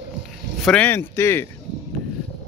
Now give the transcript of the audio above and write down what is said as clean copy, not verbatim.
Frente.